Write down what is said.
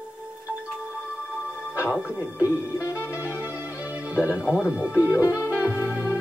How can it be that an automobile